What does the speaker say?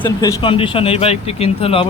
Fresh condition এই বাইকটি কিনতে হলে।